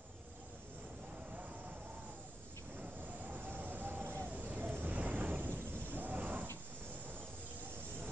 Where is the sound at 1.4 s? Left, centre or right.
Right.